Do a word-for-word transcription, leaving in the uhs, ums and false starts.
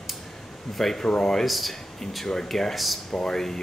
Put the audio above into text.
vaporized into a gas by